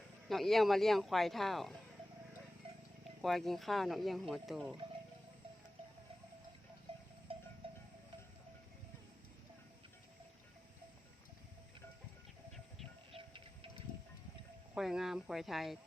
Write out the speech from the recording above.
น้องเอี้ยงมาเลี้ยงควายเฒ่า ควายกินข้าว น้องเอี้ยงหัวโต ควายงาม ควายไทย